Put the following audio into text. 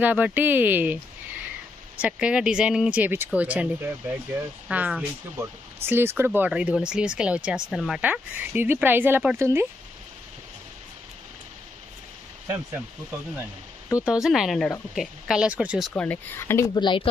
కాబట్టి చక్కగా designing చేయించుకోవచ్చండి. Sleeves కూడా బార్డర్. ఇదిగోండి, స్లీవ్స్కి ఇలా వచ్చేస్తుంది అనమాట. ఇది ప్రైస్ ఎలా పడుతుంది? Same same, 2900. 2900. Okay, colours కూడా చూసుకోండి. అంటే ఇప్పుడు లైట్.